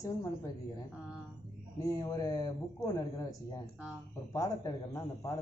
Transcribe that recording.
மனு. நீ ஒரு புக்கு ஒன்று எடுக்கிறேன்னு வச்சுக்கேன், ஒரு பாடத்தை எடுக்கிறேன்னா அந்த பாடத்தை.